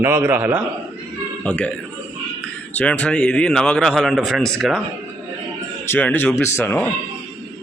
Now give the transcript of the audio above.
నవగ్రహాల. ఓకే, చూడండి ఫ్రెండ్స్, ఇది నవగ్రహాలు అంటే ఫ్రెండ్స్. ఇక్కడ చూడండి, చూపిస్తాను.